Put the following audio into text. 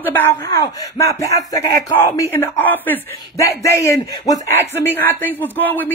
About how my pastor had called me in the office that day and was asking me how things was going with me.